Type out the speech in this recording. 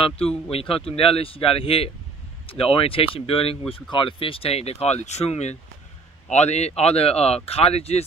When you come through Nellis, you gotta hit the orientation building, which we call the fish tank. They call it Truman. All the cottages.